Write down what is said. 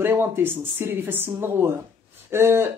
Ura iwanṭisen, nessirid ifassen-nneɣ waha.